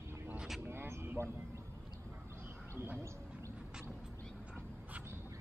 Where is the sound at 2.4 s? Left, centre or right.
Right.